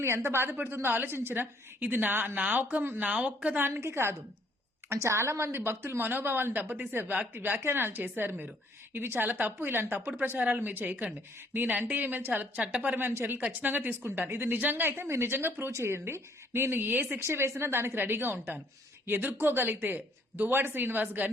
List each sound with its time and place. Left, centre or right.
0.0 s a woman's voice: right
3.7 s a woman's voice: right
13.0 s a woman's voice: right
17.2 s a woman's voice: right